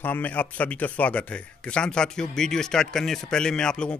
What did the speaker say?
Farm में आप सभी का स्वागत है। किसान साथियों, वीडियो स्टार्ट करने से पहले मैं आप लोगों